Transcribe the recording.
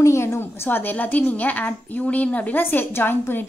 யூனியனும். So அது எல்லாத்தையும் நீங்கள் ஆட், யூனியன் அப்படின்னா ஜாயின் பண்ணிட்டு.